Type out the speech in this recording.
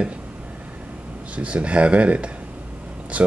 So you said have at it. So.